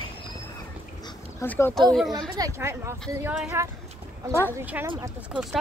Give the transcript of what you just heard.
Let's go through here. Remember that giant moth video I had on my other channel, Matt's Cool Stuff?